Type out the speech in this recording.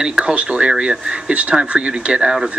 Any coastal area, it's time for you to get out of